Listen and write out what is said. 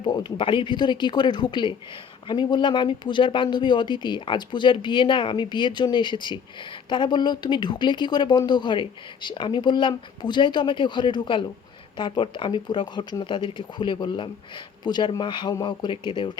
বাড়ির ভিতরে কি করে ঢুকলে? আমি বললাম, আমি পূজার বান্ধবী অদিতি, আজ পূজার বিয়ে না, আমি বিয়ের জন্য এসেছি। তারা বলল, তুমি ঢুকলে কি করে বন্ধ ঘরে? আমি বললাম, পূজাই তো আমাকে ঘরে ঢুকালো। তারপর আমি পুরো ঘটনা তাদেরকে খুলে বললাম। পূজার মা হাউমাউ করে কেঁদে উঠল।